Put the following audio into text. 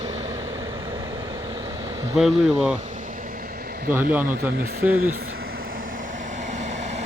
Дбайливо доглянута місцевість.